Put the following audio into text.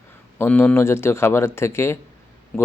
অন্য অন্য জাতীয় খাবারের থেকে।